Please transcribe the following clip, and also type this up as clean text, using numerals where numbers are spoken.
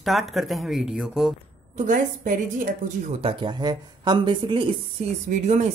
Start करते हैं video को। तो guys, perigee apogee होता क्या है, हम बेसिकली इस वीडियो में।